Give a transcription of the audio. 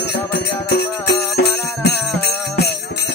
మర్యాదమ్మ.